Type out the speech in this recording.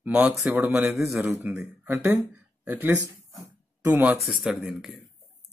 Marks ఇవ్వడం అనేది జరుగుతుంది. అంటే at least 2 marks ఇస్తాడు దీనికి.